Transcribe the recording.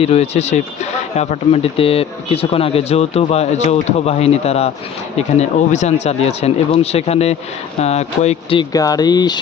রয়েছে, সেই অ্যাপার্টমেন্টটিতে কিছুক্ষণ আগে যৌথ বাহিনী তারা এখানে অভিযান চালিয়েছেন এবং সেখানে কয়েকটি গাড়ি।